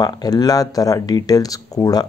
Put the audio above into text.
ಎಲ್ಲ ಥರ ಡೀಟೇಲ್ಸ್ ಕೂಡ.